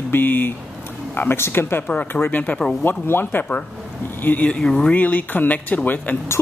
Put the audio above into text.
Be a Mexican pepper, a Caribbean pepper. What one pepper you really connected with, and two.